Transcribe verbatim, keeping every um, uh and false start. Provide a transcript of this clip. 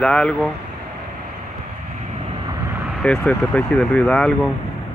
Hidalgo, este de Tepeji del Río Hidalgo.